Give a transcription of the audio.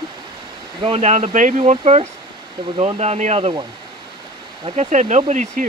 We're going down the baby one first, then we're going down the other one. Like I said, nobody's here.